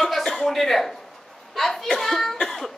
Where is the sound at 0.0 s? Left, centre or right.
Centre.